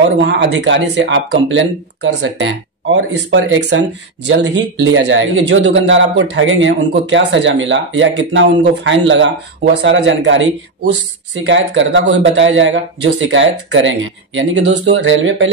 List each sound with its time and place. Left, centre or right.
0.2 s speech: right